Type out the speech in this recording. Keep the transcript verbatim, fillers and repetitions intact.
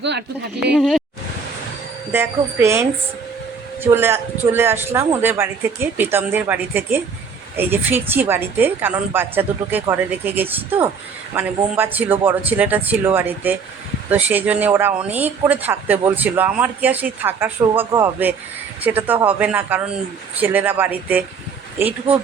দেখো ফ্রেন্ডস, চলে চলে আসলাম ওদের বাড়ি থেকে, প্রীতমদের বাড়ি থেকে। এই যে ফিরছি বাড়িতে, কারণ বাচ্চা দুটোকে ঘরে রেখে গেছি তো, মানে বোম্বা ছিল, বড় ছেলেটা ছিল বাড়িতে, তো সেই জন্যে ওরা অনেক করে থাকতে বলছিল। আমার কি আর সেই থাকার সৌভাগ্য হবে? সেটা তো হবে না, কারণ ছেলেরা বাড়িতে। এইটুকু।